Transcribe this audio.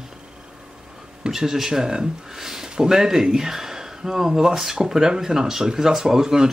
Which is a shame. But maybe, oh, well, that's scuppered everything actually, because that's what I was going to